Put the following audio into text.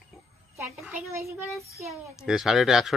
4টার থেকে বেশি করে এসেছি আমি এখন। এই শাড়িটা 100।